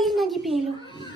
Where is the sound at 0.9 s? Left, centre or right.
Centre.